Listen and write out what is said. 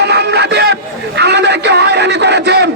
মামলা দিয়ে আমাদেরকে হয়রানি করেছে।